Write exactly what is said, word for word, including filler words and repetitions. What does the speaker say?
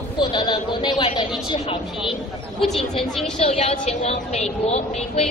获得了国内外的一致好评。不仅曾经受邀前往美国玫瑰。